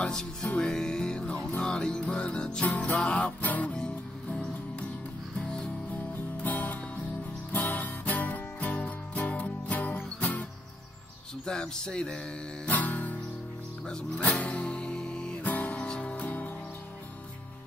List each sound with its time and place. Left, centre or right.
0.0 s music: centre
2.6 s music: left
3.7 s music: centre
6.4 s music: left
11.4 s speech: centre
12.6 s music: left
13.8 s speech: centre
14.4 s music: left
15.4 s music: left